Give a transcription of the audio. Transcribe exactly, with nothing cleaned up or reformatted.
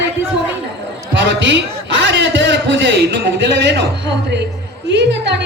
ಸ್ವಾಮಿ ನಾನು. ಪಾರ್ವತಿ, ಆ ನಿನ್ನ ದೇವರ ಪೂಜೆ ಇನ್ನೂ ಮುಗ್ದಿಲ್ಲವೇನು? ಹೌದ್ರಿ, ಈಗ ತಾನೇ.